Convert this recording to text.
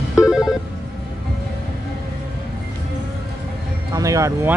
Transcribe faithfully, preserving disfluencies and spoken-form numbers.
Only got one.